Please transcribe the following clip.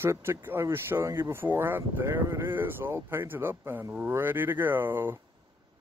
Triptych I was showing you beforehand, there it is, all painted up and ready to go.